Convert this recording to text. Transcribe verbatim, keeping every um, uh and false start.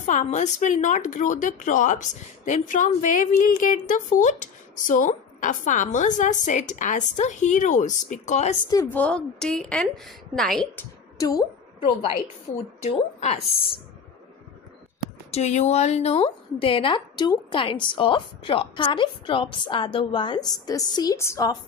Farmers will not grow the crops, then from where we'll get the food? So our farmers are said as the heroes because they work day and night to provide food to us. Do you all know there are two kinds of crops? Kharif crops are the ones the seeds of